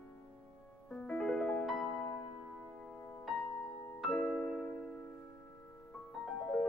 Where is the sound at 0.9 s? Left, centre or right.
Centre.